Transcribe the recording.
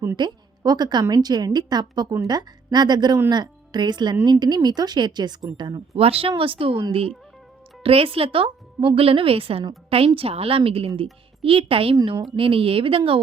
ఉంటే ఒక కమెంట్ చేయండి. తప్పకుండా నా దగ్గర ఉన్న ట్రేస్లన్నింటినీ మీతో షేర్ చేసుకుంటాను. వర్షం వస్తూ ఉంది. ట్రేస్లతో ముగ్గులను వేశాను. టైం చాలా మిగిలింది. ఈ టైంను నేను ఏ విధంగా